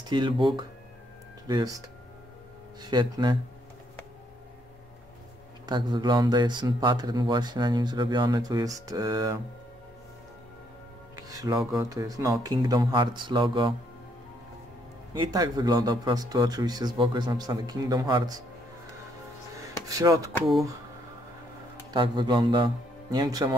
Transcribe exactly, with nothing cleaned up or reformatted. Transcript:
Steelbook, który jest świetny. Tak wygląda, jest ten pattern właśnie na nim zrobiony, tu jest e, jakieś logo, to jest no Kingdom Hearts logo. I tak wygląda po prostu, oczywiście z boku jest napisane Kingdom Hearts. W środku tak wygląda. Nie wiem, czemu.